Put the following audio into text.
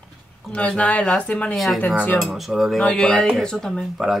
No es nada de lástima ni de atención. No, solo digo no, yo ya dije eso también. Para